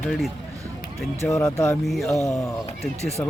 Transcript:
आढळलीत. त्यांच्यावर आता आम्ही त्यांचे सर्व.